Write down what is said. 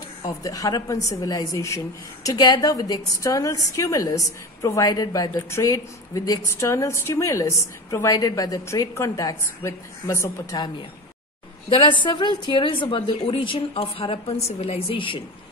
Of the Harappan civilization, together with the external stimulus provided by the trade, with the external stimulus provided by the trade contacts with Mesopotamia. There are several theories about the origin of Harappan civilization.